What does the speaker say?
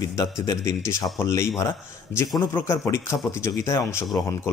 বিদ্যার্থীদের দিনটি সাফল্যেই ভরা। যে কোনো প্রকার পরীক্ষা প্রতিযোগিতায় অংশগ্রহণ।